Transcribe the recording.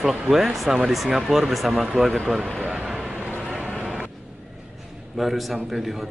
Vlog gue selama di Singapura bersama keluarga-keluarga gue. Baru sampai di hotel.